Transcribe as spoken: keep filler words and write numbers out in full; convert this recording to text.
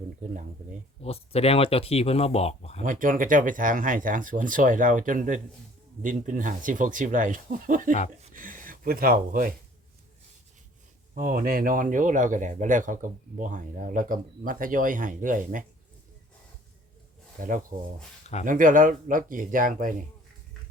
ขึ้นขึ้นหลังไปนี้ โอ้แสดงว่าเจ้าที่เพิ่นมาบอกบ่ครับ ว่าจนก็เจ้าไปทางให้ทางสวนซอยเราจนได้ดินเป็นหาสิบหกสิบไร่ ครับ ผู้เฒ่าเฮ้ยโอ้แน่นอนอยู่เราก็ได้บัดแล้วเขาก็บ่ให้แล้วเราก็มัธยอยให้เรื่อยไหมแต่เราขอ ครับ หลังจากเราเรากรีดยางไปนี่